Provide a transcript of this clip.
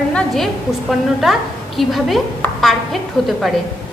না যে পুষ্পান্নটা কিভাবে পারফেক্ট হতে পারে।